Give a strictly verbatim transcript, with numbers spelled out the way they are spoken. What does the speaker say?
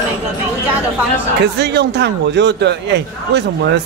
每个每一家的方式。可是用炭火就对，哎，为什么？